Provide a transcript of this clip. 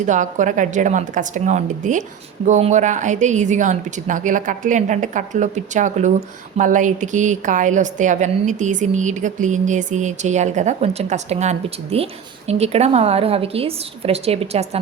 ఆకుకూర కట్ చేయడం అంత కష్టంగా ఉండిద్ది. గోంగూర అయితే ఈజీగా అనిపించింది నాకు. ఇలా కట్టలు ఏంటంటే కట్టలో పిచ్చాకులు, మళ్ళీ ఇటుకి కాయలు వస్తాయి, అవన్నీ తీసి నీట్గా క్లీన్ చేసి చేయాలి కదా, కొంచెం కష్టంగా అనిపించింది. ఇంక ఇక్కడ మా వారు అవికి ఫ్రెష్ చేయించేస్తాను.